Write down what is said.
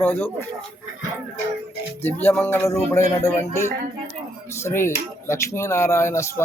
రోజు దివ్యమంగళ రూపుడైనటువంటి శ్రీ లక్ష్మీనారాయణ స్వామి.